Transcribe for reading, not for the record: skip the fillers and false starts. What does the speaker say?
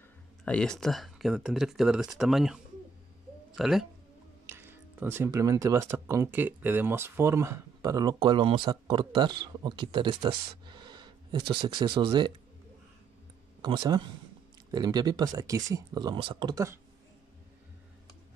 Ahí está, que tendría que quedar de este tamaño, ¿sale? Entonces simplemente basta con que le demos forma, para lo cual vamos a cortar o quitar estos excesos de, ¿cómo se llama? De limpiapipas. Aquí sí, los vamos a cortar.